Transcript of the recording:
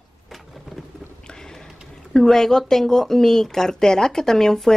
Luego tengo mi cartera, que también fue